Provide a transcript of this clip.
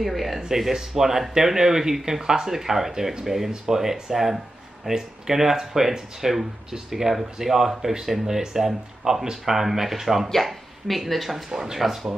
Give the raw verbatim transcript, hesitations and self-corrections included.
Experience. See, this one, I don't know if you can class it a character experience, but it's, um, and it's going to have to put it into two just together because they are both similar. It's um, Optimus Prime and Megatron. Yeah, meeting the Transformers. Transformers.